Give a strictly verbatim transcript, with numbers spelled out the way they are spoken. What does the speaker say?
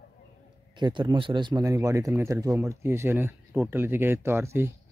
ખેતરમાં સરસ મજાની વાડી તમને અત્યારે જોવા મળતી હશે અને ટોટલ જગ્યાએ તારથી.